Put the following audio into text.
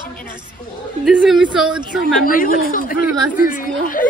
This is going to be so memorable for the last day of school.